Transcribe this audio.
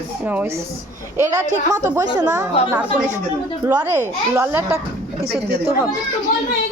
না, এটা ঠিক মতো বইছে না, নারকেল লড়ে লড়লে একটা কিছু দিতে হবে।